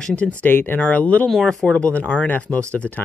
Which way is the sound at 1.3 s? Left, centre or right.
Centre.